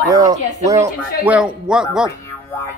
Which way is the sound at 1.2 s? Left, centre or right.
Centre.